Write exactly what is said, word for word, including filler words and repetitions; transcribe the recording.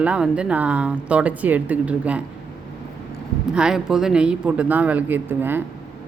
வந்து நான் தொடச்சி எடுத்துக்கிட்டு இருக்கேன். நான் எப்போதும் நெய் போட்டு தான் விளக்கு ஏற்றுவேன்.